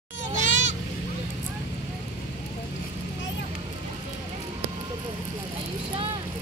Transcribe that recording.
Ayun siya.